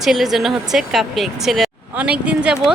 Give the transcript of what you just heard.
ছেলের জন্য হচ্ছে কাপ কেক। ছেলে অনেকদিন যাবত।